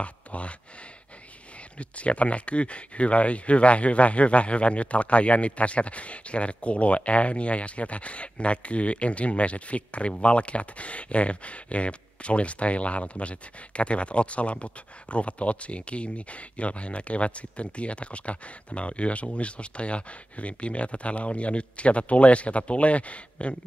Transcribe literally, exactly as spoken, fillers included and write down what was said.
Katsoa. Nyt sieltä näkyy hyvä, hyvä, hyvä, hyvä, hyvä. Nyt alkaa jännittää. Sieltä, sieltä kuuluu ääniä ja sieltä näkyy ensimmäiset fikkarin valkeat. Eh, eh, Suunnistajillahan on tämmöiset kätevät otsalamput ruuvattu otsiin kiinni, joilla he näkevät sitten tietä, koska tämä on yösuunnistusta ja hyvin pimeätä täällä on. Ja nyt sieltä tulee, sieltä tulee.